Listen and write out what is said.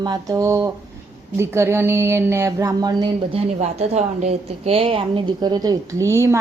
તો દીકરીઓની ને બ્રાહ્મણની બધાની વાતો થવા માંડી હતી કે એમની દીકરીઓ તો એટલી.